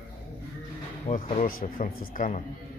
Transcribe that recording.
Вот хорошая францискана.